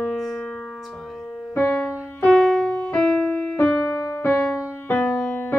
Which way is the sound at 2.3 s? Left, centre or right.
Centre.